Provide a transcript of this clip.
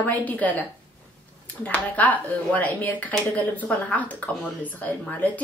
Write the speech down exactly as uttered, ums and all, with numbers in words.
ማይ ዲ ገለ ዳሕራይ ከዓ ዋላ ኣሜሪካ ከይደ ገለ ብዝኾነ ከዓ ክጥቀመሉ ዝኽእል ማለት እዩ።